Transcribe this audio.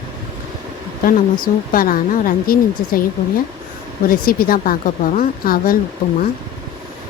இப்போ நம்ம சூப்பரான ஒரு 5 நிமிஷம் செய்யக்கூடிய ஒரு ரெசிபி தான் பார்க்க போகிறோம். அவல் உப்புமா.